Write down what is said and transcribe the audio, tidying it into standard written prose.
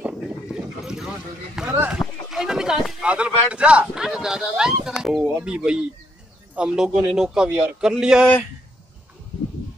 बादल बैठ जा। तो अभी भाई हम लोगों ने नौका विहार कर लिया है।